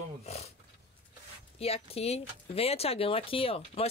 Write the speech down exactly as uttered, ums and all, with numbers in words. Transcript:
E aqui, venha, Tiagão, aqui, ó. Mostra.